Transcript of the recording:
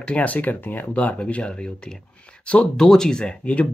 फैक्ट्रियाँ ऐसे ही करती हैं, उधार पे भी चल रही होती हैं। सो दो चीज़ें, ये जो।